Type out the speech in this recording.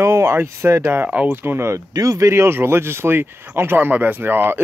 I said that I was gonna do videos religiously. I'm trying my best, y'all.